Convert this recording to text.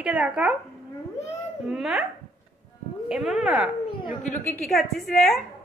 দেখাও মা, এ মাম্মা, লুকি লুকি কি খাচ্ছিস রে?